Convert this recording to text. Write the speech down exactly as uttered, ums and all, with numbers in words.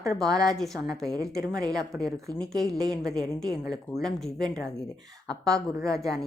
Doctor Balaji சொன்ன பெயரில் திருமலையில் அப்படி ஒரு கிளினிக்கே இல்லை என்பதை அறிந்து எங்களுக்கு உள்ளம் ஜிவ்வென்றாகியது. அப்பா குருராஜா.